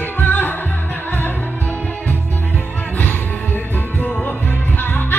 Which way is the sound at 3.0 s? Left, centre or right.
Left.